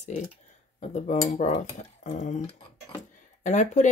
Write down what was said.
See, of the bone broth. And I put